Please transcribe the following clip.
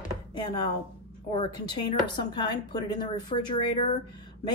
and or a container of some kind, put it in the refrigerator.